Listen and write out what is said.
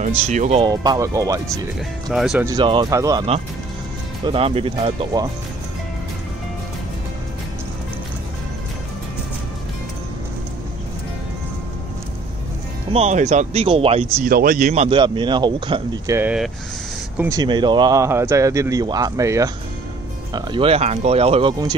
上次嗰個包圍個位置嚟嘅，但係上次就太多人啦，所以大家未必睇得到啊。咁啊，其實呢個位置度咧已經聞到入面咧好強烈嘅公廁味道啦，係即係一啲尿壓味啊。係啦，如果你行過有去過公廁。